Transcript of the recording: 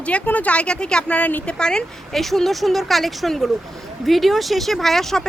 যে কোনো জায়গা থেকে আপনারা নিতে পারেন এই সুন্দর সুন্দর কালেকশনগুলো। ভিডিও শেষে ভাইয়ার শপের।